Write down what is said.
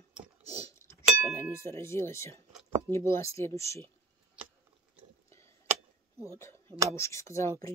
Чтобы она не заразилась, не была следующей. Вот. Бабушке сказала,